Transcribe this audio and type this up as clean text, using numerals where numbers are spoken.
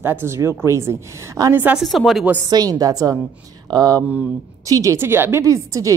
That is real crazy. And it's as if somebody was saying that TJ, maybe it's TJ.